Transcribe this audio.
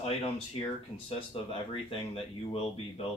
Items here consist of everything that you will be building.